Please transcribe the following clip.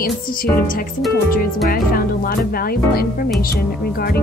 Institute of Texan Culture is where I found a lot of valuable information regarding